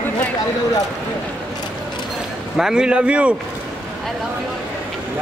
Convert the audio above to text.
Ma'am, we love you. I love you.